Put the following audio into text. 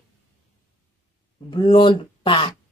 Blonde pa.